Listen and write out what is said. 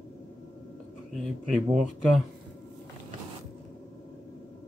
Приборка.